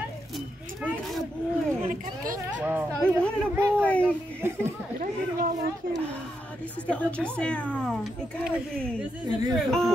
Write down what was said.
We got a boy. Wow. We wanted a boy. Did I get it all on camera? Oh, this is the ultrasound. It gotta be. This is the proof.